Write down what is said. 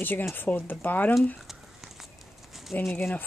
Is you're going to fold the bottom, then you're going to